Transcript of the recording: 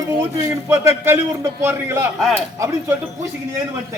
ஊத்துவீங்கன்னு பார்த்தா களி உருண்டை போடுறீங்களா அப்படின்னு சொல்லிட்டு பூசிக்கினேன்னு வந்துட்டேன்.